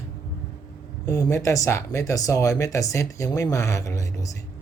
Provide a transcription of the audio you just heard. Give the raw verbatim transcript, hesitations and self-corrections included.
เออแม้แต่สระแม้แต่ซอยแม้แต่เซตยังไม่มากันเลยดูสิ